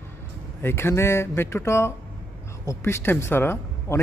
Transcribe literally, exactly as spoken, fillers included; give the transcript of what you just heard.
এখানে মেট্রোটা office time ছাড়া অনেক।